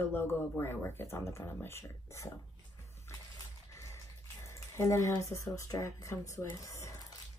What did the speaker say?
The logo of where I work is on the front of my shirt, so. And then it has this little strap it comes with.